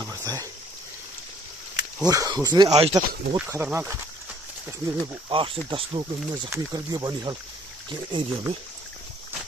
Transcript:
पड़ता है। और उसने आज तक बहुत खतरनाक कश्मीर में 8 से 10 लोग उन्होंने जख्मी कर दिए बनिहाल के एरिया में।